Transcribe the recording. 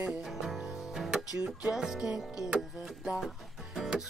But you just can't give up now.